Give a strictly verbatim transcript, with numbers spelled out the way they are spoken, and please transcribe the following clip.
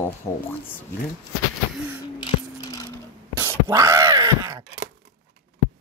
Hochziehen.